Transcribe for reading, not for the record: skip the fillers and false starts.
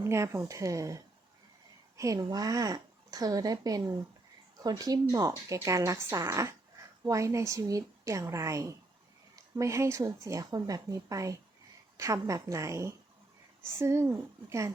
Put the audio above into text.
งามของเธอ เห็นว่าเธอได้เป็นคนที่เหมาะแก่การรักษาไว้ในชีวิตอย่างไร ไม่ให้สูญเสียคนแบบนี้ไปทำแบบไหน ซึ่งการ